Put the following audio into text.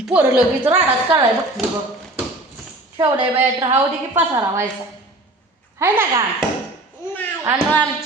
पोरं लगेच राडाच काढाय बघते बघ. ठेवलंय बाय, राहू दे की पसारा व्हायचा हाय ना का? आणि आमची.